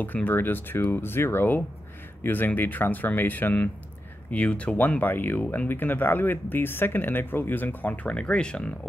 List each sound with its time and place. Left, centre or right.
0.0 s speech: left; by 8.7 s centre